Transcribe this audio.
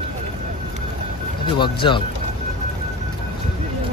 ఇది вокзал.